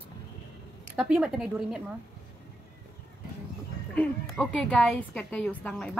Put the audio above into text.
Tapi mat tene duri miet ma. Okay guys, kattæ yow sdang noh i.